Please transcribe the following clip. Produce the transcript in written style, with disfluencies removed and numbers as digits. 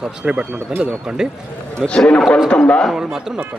Subscribe button ఉంటుందండి, అది నొక్కండి. శ్రీను కొలుతుందా? వాళ్ళు మాత్రం నొక్కండి.